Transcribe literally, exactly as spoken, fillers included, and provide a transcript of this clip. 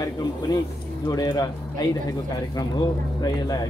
कार्यक्रम पनि जोडेर आइरहेको कार्यक्रम हो र यसलाई।